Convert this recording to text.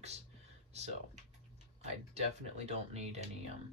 So I definitely don't need any.